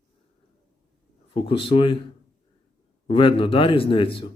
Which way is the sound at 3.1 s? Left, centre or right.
Left.